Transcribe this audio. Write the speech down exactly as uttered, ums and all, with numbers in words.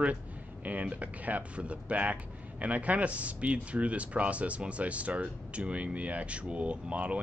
It and a cap for the back. And I kind of speed through this process once I start doing the actual modeling.